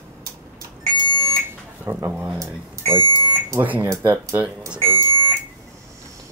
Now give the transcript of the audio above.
I don't know why I like looking at that thing.